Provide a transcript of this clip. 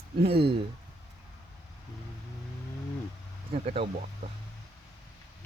เออ จั่งเขาเจ้าบอกตั๊ว